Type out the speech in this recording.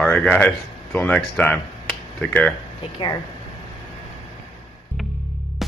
All right, guys. Till next time. Take care. Take care.